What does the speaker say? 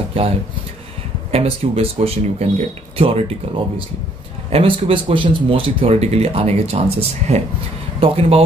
क्या है। MSQ based question you can get, theoretical obviously. MSQ based questions mostly theoretically आने के chances है। Talking about